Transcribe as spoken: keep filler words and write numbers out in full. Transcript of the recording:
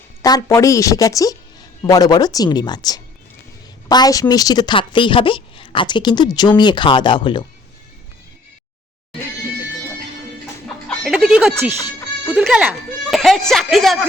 তারপরেই এসে গেছে বড় বড় চিংড়ি মাছ। পায়েস মিষ্টি তো থাকতেই হবে। আজকে কিন্তু জমিয়ে খাওয়া দাওয়া হলো। এটা তুই কি করছিস? পুতুল খেলা?